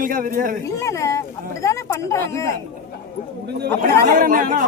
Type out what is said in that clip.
இல்லண்ணே, அப்படிதானே பண்றாங்க.